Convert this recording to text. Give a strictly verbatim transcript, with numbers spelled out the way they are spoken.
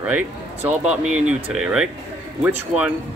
Right? It's all about me and you today, right? Which one?